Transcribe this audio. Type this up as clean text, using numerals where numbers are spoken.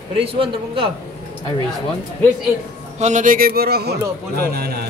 Race 1, drabang ka. Ay, race 1? Race 8. Hana day kay Baraha. Pulo, pulo. Na.